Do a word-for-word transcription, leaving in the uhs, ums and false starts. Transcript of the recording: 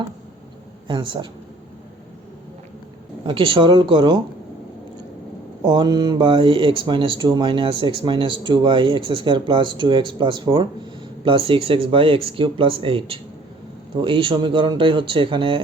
Answer. ওকে, সরল করো। One by x minus two minus x minus two by x square plus two x plus four plus six x by x cube plus eight. তো এই সমীকরণটাই হচ্ছে এখানে।